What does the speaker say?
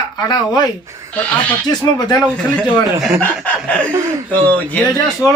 આડા હોય પણ આ 25માં બધાના ઉથલી જ જવાના. તો જે 2016.